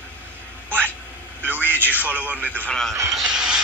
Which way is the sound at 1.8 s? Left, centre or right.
Right.